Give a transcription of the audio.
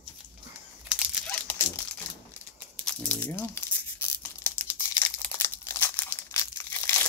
There we go.